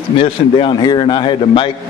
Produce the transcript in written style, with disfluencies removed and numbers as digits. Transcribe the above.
Missing down here, and I had to make